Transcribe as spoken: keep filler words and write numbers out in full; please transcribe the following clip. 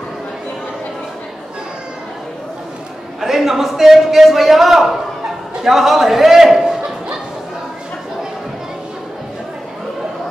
अरे नमस्ते मुकेश भैया, क्या हाल है?